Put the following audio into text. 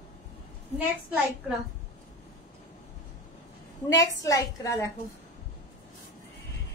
Next Lycra, next Lycra দেখো।